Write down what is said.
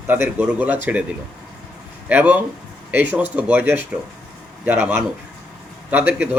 তাদের গরুগুলা ছেড়ে দিল এবং এই সমস্ত বয়োজ্যেষ্ঠ যারা মানুষ তাদেরকে।